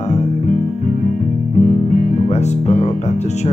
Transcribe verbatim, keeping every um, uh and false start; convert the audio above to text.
The Westboro Baptist Church.